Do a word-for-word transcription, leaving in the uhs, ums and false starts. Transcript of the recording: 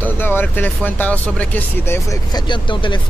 Toda hora que o telefone tava sobreaquecido. Aí eu falei, o que que adianta ter um telefone?